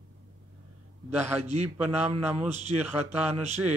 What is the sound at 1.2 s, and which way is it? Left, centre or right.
Speech, right.